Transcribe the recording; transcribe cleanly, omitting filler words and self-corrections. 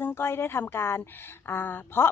ซึ่งก้อยได้ทำการ เพาะ